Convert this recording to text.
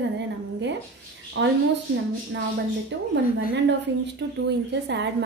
ಅಂದರೆ ನಮಗೆ ಆಲ್ಮೋಸ್ಟ್ ನಾವು ಬಂದುಬಿಟ್ಟು ಒಂದು 1.5 inch to 2 inches add.